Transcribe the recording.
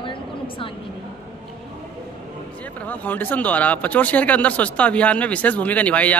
को नुकसान भी नहीं। विजय प्रभा फाउंडेशन द्वारा पचोर शहर के अंदर स्वच्छता अभियान में विशेष भूमिका निभाई जा।